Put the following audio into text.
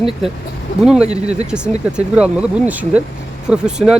Bununla ilgili de kesinlikle tedbir almalı. Bunun için de profesyonel.